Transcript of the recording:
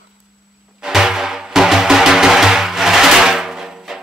(no speech)